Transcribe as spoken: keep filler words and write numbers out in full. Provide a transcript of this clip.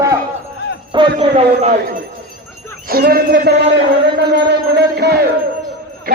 పోటీలో ఉన్నాయి. చివరి జత వారు రవీంద్ర గారు గుడెక్కల్.